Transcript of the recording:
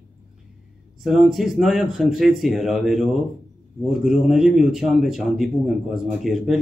Սրանցից նաև խնդրեցի հրավերով, որ Գրողների միության մեջ հանդիպում եմ կազմակերպել։